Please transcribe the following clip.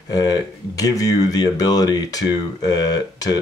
give you the ability to